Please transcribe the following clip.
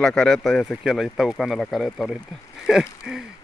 La careta de Ezequiel, ahí está buscando la careta ahorita.